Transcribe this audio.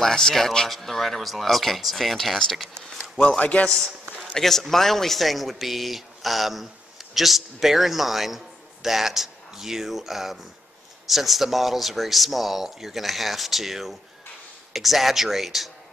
Last sketch? Yeah, the rider was the last one. So. Fantastic. Well, I guess my only thing would be just bear in mind that you, since the models are very small, you're going to have to exaggerate.